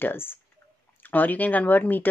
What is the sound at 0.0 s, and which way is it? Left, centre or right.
Speech, left.